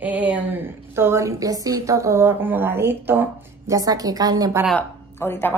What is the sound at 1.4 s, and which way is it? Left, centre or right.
Speech, right.